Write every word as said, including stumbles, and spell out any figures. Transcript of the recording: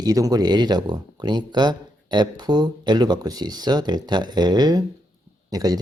이동거리 L이라고. 그러니까 에프엘로 바꿀 수 있어. 델타 L. 여기까지.